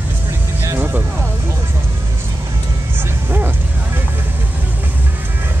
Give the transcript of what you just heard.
It's pretty kick-ass. Ah.